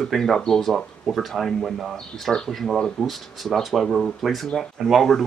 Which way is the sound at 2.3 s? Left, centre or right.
Centre.